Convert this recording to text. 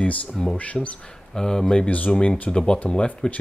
These motions. Maybe zoom into the bottom left, which